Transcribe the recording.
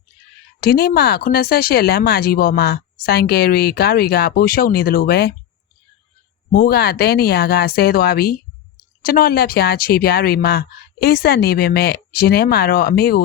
ဒီနေ့မှ78လမ်းမကြီးပေါ်မှာဆိုင်ကယ်တွေကားတွေကပိုရှုပ်နေသလိုပဲ။မိုးကတဲနေရာကဆဲသွားပြီ။ကျွန်တော်လက်ဖျားခြေဖျားတွေမှာအေးဆက်နေပေမဲ့ရင်ထဲမှာတော့အမေကို